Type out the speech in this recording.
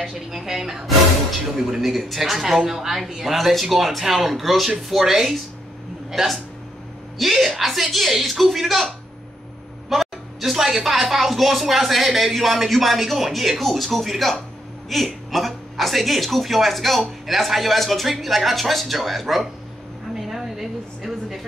That shit even came out. You gonna cheat on me with a nigga in Texas, bro? I have no idea. When I let you go out of town on a girl shit for 4 days? That's... Yeah, I said yeah, it's cool for you to go. Just like if I was going somewhere, I say, hey, baby, you mind me going? Yeah, cool, it's cool for you to go. Yeah, motherfucker. I said, yeah, it's cool for your ass to go, and that's how your ass gonna treat me? Like, I trusted your ass, bro. I mean, it was a different